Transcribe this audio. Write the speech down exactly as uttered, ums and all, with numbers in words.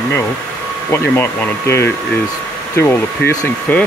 Mil, what you might want to do is do all the piercing first.